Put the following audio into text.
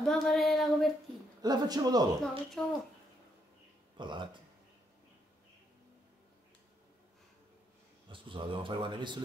Dobbiamo fare la copertina. La facciamo dopo. No, facciamo. Parla un attimo. Ma scusa, la dobbiamo fare quando hai messo le